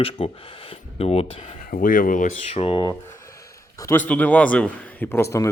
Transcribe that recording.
Кришку. От, виявилось, що хтось туди лазив і просто не